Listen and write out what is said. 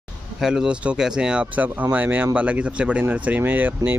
Hello दोस्तों, कैसे हैं आप सब। हम आए हुए हैं अम्बाला की सबसे बड़ी नर्सरी में। ये अपनी।